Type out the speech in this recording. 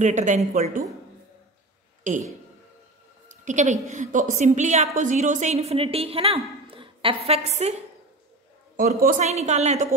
Greater than equal to a। ठीक है भाई, तो सिंपली आपको 0 से इन्फिनिटी है ना एफ एक्स और कोसाइन निकालना है, तो।